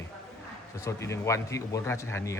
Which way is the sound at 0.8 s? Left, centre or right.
Centre.